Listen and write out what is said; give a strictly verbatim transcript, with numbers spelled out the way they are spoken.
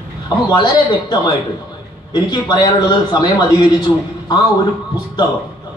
അപ്പം വളരെ വ്യക്തമായിട്ട് എനിക്ക് പറയാനുള്ളത്, സമയം അധികരിച്ചു, ആ ഒരു പുസ്തകം.